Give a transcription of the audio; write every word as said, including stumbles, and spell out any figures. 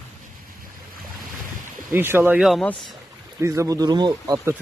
İnşallah yağmaz. Biz de bu durumu atlatırız.